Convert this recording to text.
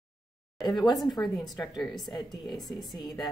If it wasn't for the instructors at DACC,